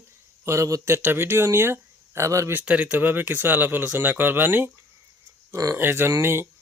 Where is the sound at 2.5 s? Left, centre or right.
Centre.